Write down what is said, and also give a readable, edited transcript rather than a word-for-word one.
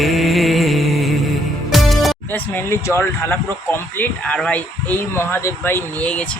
বেশ মেনলি জল ঢালা পুরো কমপ্লিট। আর ভাই এই মহাদেব ভাই নিয়ে গেছি।